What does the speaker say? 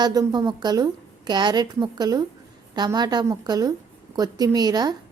దుంప ముక్కలు, క్యారెట్ ముక్కలు, టమాటా ముక్కలు, కొత్తిమీర.